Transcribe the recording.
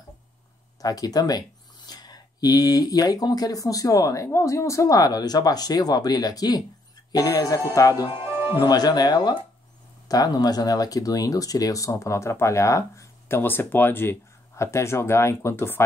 Tá aqui também. E aí como que ele funciona? É igualzinho no celular. Olha, eu já baixei, eu vou abrir ele aqui. Ele é executado numa janela, tá? Numa janela aqui do Windows. Tirei o som para não atrapalhar. Então você pode até jogar enquanto faz.